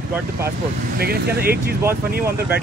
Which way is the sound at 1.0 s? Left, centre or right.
Right.